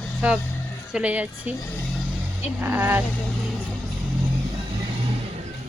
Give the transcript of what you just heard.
সব চলে যাচ্ছি। আর।